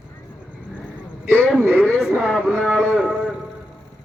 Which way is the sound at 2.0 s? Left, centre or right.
Centre.